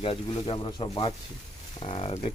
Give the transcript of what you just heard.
গাছগুলোকে আমরা সব বাঁধছি।